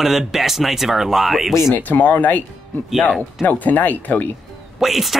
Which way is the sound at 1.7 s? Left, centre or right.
Left.